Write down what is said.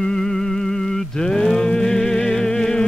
Today.